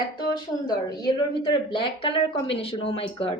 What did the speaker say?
এত সুন্দর ইয়েলোর ভিতরে black colour combination, oh my god.